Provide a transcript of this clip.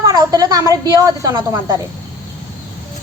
মারাও তাহলে তো আমার বিয়েও দিত না তোমার দ্বারে।